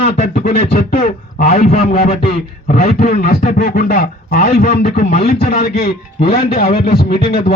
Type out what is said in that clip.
తట్టుకునే చెట్టు oil form కాబట్టి రైతులు నష్టపోకుండా ఆయిల్ ఫామ్ దిక్కు మళ్లించడానికి ఇలాంటి అవేర్నెస్ మీటింగ్ ద్వారా.